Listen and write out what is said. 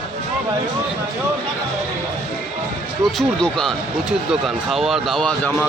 প্রচুর দোকান, প্রচুর দোকান, খাওয়া দাওয়া, জামা।